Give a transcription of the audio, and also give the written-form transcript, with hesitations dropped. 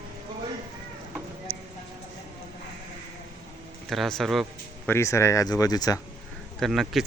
तर हा सर्व परिसर आहे आजूबाजूचा. तर नक्कीच.